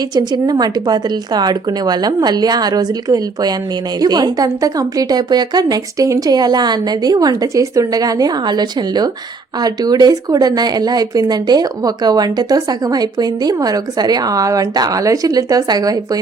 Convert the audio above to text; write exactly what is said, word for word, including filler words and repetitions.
చిన్న చిన్న మట్టి పాత్రలతో ఆడుకునే వాళ్ళం. మళ్ళీ ఆ రోజులకి వెళ్ళిపోయాను నేనైతే. ఈ వంట అంతా కంప్లీట్ అయిపోయాక నెక్స్ట్ ఏం చేయాలా అన్నది వంట చేస్తుండగానే ఆలోచనలు. ఆ టూ డేస్ కూడా నా ఎలా అయిపోయిందంటే ఒక వంటతో సగం అయిపోయింది, మరొకసారి ఆ వంట ఆలోచనలతో సగం అయిపోయింది.